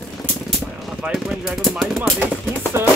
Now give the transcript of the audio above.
Lá vai o Grand Dragon mais uma vez, insano.